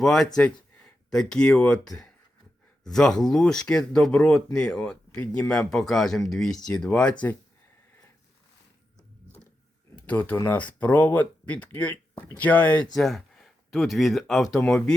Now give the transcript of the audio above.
20 такі от заглушки добротні. От, піднімемо, покажемо 220. Тут у нас провод підключається. Тут від автомобіля.